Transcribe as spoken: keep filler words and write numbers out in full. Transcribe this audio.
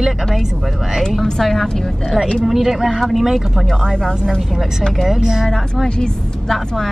You look amazing, by the way. I'm so happy with them. Like, even when you don't have any makeup on, your eyebrows and everything looks so good. Yeah, that's why she's, that's why.